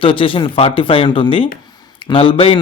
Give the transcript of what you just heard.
వచ్చేసి 45 ఉంటుంది. 40.